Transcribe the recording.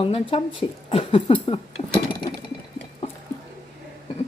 먹는 참치.